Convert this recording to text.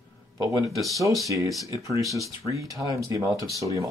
But when it dissociates, it produces 3 times the amount of sodium